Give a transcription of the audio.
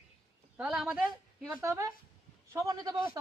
তাহলে আমাদের কি করতে হবে? সমন্বিত ব্যবস্থা।